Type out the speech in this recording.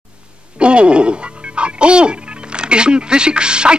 Oh, isn't this exciting?